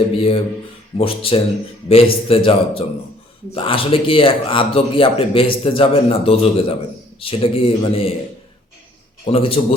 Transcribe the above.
বিয়ে বসছেন বেহেশতে যাওয়ার জন্য, তো আসলে কি আদৌ কি আপনি বেহেশতে যাবেন না দোজখে যাবেন, সেটা কি মানে কোনো কিছু?